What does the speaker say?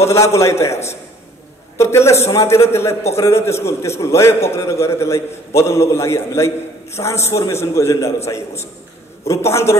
बदलावको लागि तयार छ, तर त्यसलाई समातेर, त्यसलाई पक्रेर, त्यसको लय पक्रेर गएर त्यसलाई बदल्नको लागि हामीलाई ट्रान्सफर्मेसनको एजेन्डाहरू चाहिएको छ, रूपान्तरण।